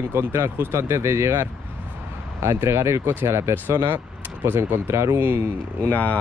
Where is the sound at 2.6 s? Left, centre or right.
Right.